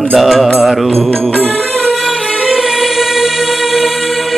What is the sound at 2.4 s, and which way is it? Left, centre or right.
Music, centre.